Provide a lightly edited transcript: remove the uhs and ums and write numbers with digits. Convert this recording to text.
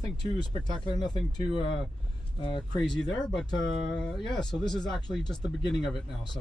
Nothing too spectacular, nothing too crazy there, but yeah, so this is actually just the beginning of it now. So.